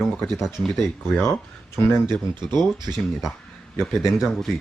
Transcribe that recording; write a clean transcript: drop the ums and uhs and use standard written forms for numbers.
이런 것까지 다 준비되어 있고요. 종량제 봉투도 주십니다. 옆에 냉장고도.